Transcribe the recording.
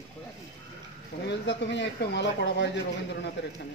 অনিমেষদা, তুমি একটু মালা পড়াবা এই যে রবীন্দ্রনাথের এখানে।